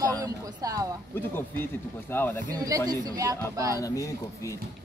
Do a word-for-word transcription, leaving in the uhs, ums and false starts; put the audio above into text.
Huyu mko sawa. Huyu tuko fiti, tuko sawa, lakini tufanye Ulete simu yako. Hapana, mimi niko fiti.